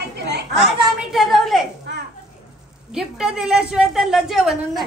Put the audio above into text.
आज आम्ही ठरवले, गिफ्ट दिल्याशिवाय त्यांना जेवण नाही.